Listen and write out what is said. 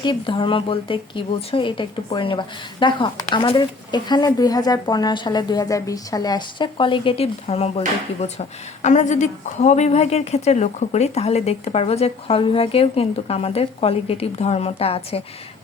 ধর্ম বলতে কি বুঝো, এটা একটু পড়ে নেবা। দেখো, আমাদের এখানে 2015 সালে, 2020 সালে আসছে কলিগেটিভ ধর্ম বলতে কি বোঝো। আমরা যদি খ বিভাগের ক্ষেত্রে লক্ষ্য করি তাহলে দেখতে পারবো যে খ বিভাগেও কিন্তু আমাদের কলিগেটিভ ধর্মটা আছে।